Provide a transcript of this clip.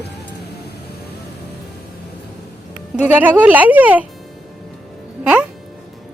দুর্গা ঠাকুর লাগছে? হ্যাঁ।